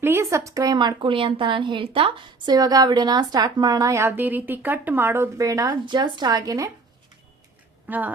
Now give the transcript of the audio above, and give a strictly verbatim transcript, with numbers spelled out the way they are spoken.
Please subscribe ಮಾಡ್ಕೊಳ್ಳಿ ಅಂತ ನಾನು ಹೇಳ್ತಾ, ಸೊ ಇವಾಗ ವಿಡಿಯೋನ ಸ್ಟಾರ್ಟ್ ಮಾಡೋಣ. ಯಾವುದೇ ರೀತಿ ಕಟ್ ಮಾಡೋದು ಬೇಡ, ಜಸ್ಟ್ ಹಾಗೇನೆ.